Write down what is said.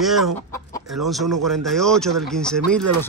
Viejo, el 11148 del 15.000 de los